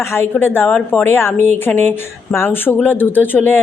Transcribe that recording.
High করে দেওয়ার পরে আমি এখানে মাংসগুলো ধুতে চলে।